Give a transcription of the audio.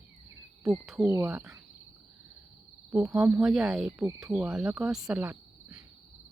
ปลูกถั่ว ปลูกหอมหัวใหญ่ ปลูกถั่วแล้วก็สลัด